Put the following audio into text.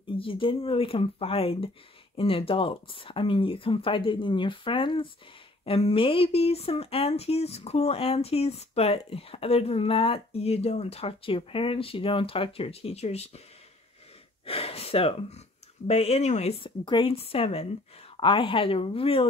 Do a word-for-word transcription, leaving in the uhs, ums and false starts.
You didn't really confide in adults. I mean, you confided in your friends and maybe some aunties, cool aunties, but other than that, you don't talk to your parents, you don't talk to your teachers. So, but anyways, grade seven, I had a really